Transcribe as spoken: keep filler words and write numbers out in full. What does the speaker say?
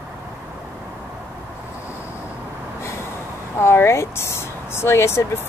Alright, so like I said before,